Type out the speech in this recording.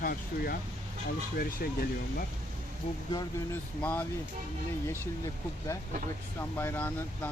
Çarşıya alışverişe geliyorlar. Bu gördüğünüz mavi yeşilli kubbe Özbekistan bayrağından.